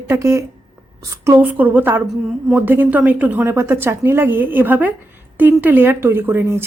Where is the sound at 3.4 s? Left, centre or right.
Right.